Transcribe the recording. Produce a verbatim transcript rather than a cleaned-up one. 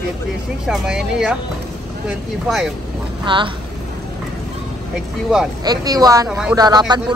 Fifty-six sama ini ya, twenty-five. Hah? Eighty-one. Eighty-one udah delapan puluh.